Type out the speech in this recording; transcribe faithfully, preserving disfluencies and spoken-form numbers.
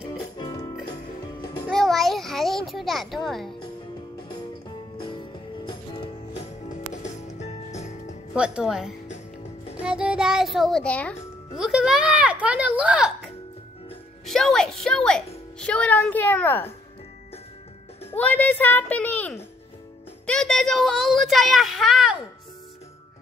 No, why are you heading to that door? What door? That door that is over there. Look at that! Kinda look! Show it, show it! Show it on camera. What is happening? Dude, there's a whole entire house!